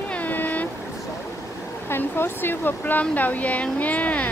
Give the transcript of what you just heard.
Thành phố Silver Plum đào vàng nha.